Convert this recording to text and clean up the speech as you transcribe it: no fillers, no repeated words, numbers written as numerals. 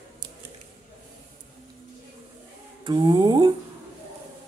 Two.